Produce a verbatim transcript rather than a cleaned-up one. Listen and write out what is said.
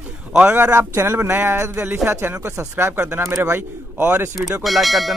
और अगर आप चैनल पर नए आए तो जल्दी से आप चैनल को सब्सक्राइब कर देना मेरे भाई, और इस वीडियो को लाइक कर देना।